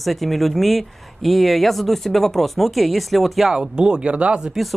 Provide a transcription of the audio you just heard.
С этими людьми. И я задаю себе вопрос: ну окей, если вот я вот блогер, да, записываю